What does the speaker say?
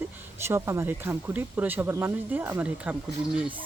সব আমার এই খামখুটি পৌরসভার মানুষ দিয়ে আমার এই খামখুটি নিয়ে এসেছে।